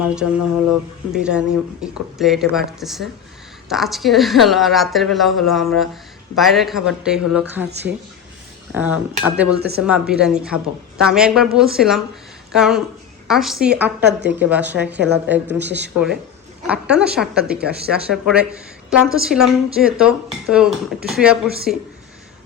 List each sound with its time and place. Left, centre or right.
0.0 s speech: centre
8.7 s speech: centre
9.6 s speech: right
9.8 s speech: centre
16.6 s speech: centre
21.4 s speech: right